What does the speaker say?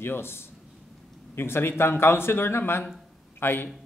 Diyos. Yung salitang counselor naman ay